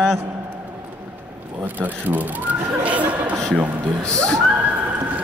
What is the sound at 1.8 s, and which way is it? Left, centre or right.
Speech, right.